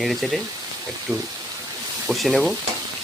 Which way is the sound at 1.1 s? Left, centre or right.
Right.